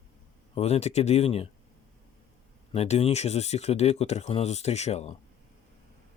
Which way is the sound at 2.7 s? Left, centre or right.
Left.